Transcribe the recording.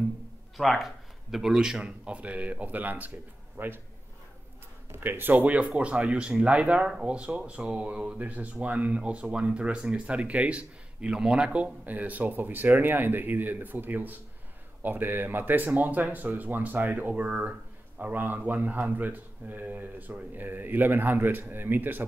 Track the evolution of the landscape, right? Okay, so we of course are using LiDAR also. So this is one interesting study case, Ilo Monaco, south of Isernia, in the foothills of the Matese Mountain. So it's one side over around 1,100 meters.